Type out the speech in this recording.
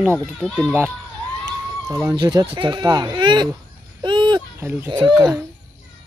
Nó cũng tụt pin vạt. Rồi lần chưa thế chặt cả, hai lu chặt cả.